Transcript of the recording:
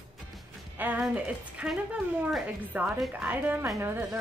And it's kind of a more exotic item. I know that they're